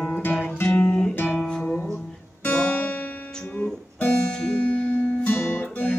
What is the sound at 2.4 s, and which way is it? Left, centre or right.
Music, left.